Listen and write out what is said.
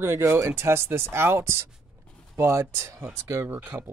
We're gonna go and test this out, but let's go over a couple.